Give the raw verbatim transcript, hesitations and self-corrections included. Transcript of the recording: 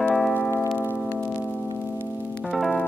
(no speech)